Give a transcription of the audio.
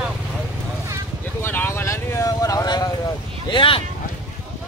Vậy tôi qua đò rồi lại đi qua đò đây. Vậy ha.